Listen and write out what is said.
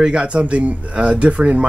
You got something different in mind.